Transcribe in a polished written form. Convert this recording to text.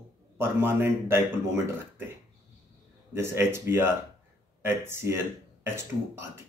Permanent dipole moment रखते हैं, जैसे HBr, HCl, H2 आदि।